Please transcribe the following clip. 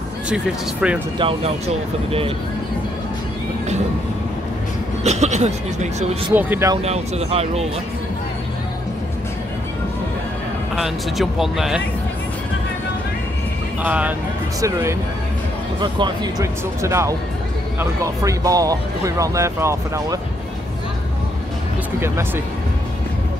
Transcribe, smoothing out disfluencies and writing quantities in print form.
250 to 300 down now total for the day. Excuse me. So we're just walking down now to the high roller and to jump on there. And considering we've had quite a few drinks up to now, and we've got a free bar going around there for half an hour, this could get messy.